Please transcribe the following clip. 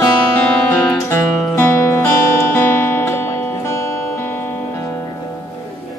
(no speech)